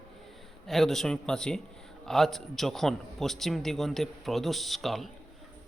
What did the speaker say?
1.5-এ আজ যখন পশ্চিম দিগন্তে প্রদোষকাল।